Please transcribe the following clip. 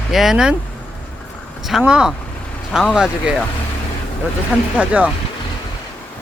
얘는 장어 가죽이에요. 이것도 산뜻하죠?